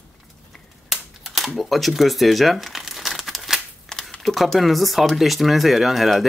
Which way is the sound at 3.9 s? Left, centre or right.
Centre.